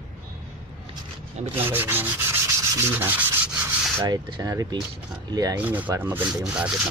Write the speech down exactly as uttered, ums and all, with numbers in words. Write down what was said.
Gamit lang kayo ng liha kahit sa naripis, uh, ilihain nyo para maganda yung kapit ng